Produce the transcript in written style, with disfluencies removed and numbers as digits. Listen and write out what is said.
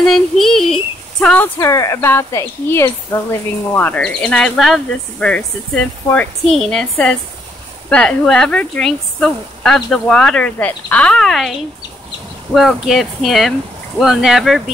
And then he told her about that he is the living water. And I love this verse. It's in 14. It says, "But whoever drinks of the water that I will give him will never be